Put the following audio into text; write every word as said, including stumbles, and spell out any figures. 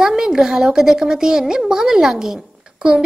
මේ ග්‍රහලෝක දෙකම තියෙන්නේ බොහොම ළඟින්.